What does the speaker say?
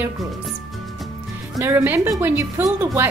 Grows. Now remember, when you pull the